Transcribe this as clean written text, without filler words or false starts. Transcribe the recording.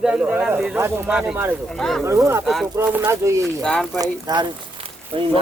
જણા લીધો મારે તો. પણ હું આપણે છોકરાઓ ના જોઈએ યાર. તાન ભાઈ. તાર. પછી.